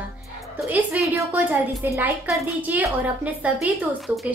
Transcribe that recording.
तो इस वीडियो को जल्दी से लाइक कर दीजिए और अपने सभी दोस्तों के